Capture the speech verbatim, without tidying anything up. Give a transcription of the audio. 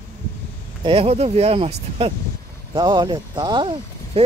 É rodoviária, mas tá, tá, olha, tá feio.